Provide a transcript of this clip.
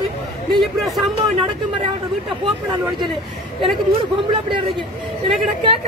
நீ இப்படி சம்பவம் நடக்கும் வரை அவரோட வீட்டை போகக்கூடாதுன்னு சொல்லி எனக்கு 3 பொம்பளை அப்படி இருக்கு. எனக்கு கேட்க.